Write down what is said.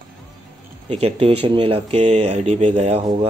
एक activation mail आपके ID पे गया होगा।